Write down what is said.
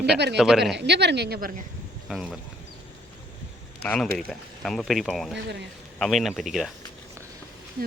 இங்க பாருங்க, இங்க பாருங்க, இங்க பாருங்க, இங்க பாருங்க. வாங்க பாருங்க. நானும் பிரிப்பேன். நம்ம பிரிப்போம் வாங்க. இங்க பாருங்க. அவன் என்ன பிரிக்கிறா?